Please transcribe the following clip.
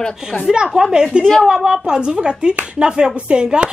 Ziriya comment niyo waba wapanze uvuga ati navuye gusenga.